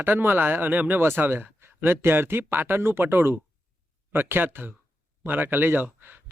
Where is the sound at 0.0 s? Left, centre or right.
Right.